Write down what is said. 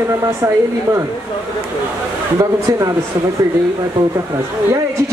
Vai amassar ele, mano. Não vai acontecer nada, você só vai perder e vai pra outra frase. E aí, DJ?